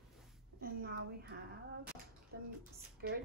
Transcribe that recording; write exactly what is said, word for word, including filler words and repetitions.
And now we have the skirt.